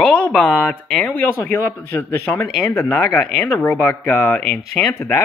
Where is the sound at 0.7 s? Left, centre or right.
Centre.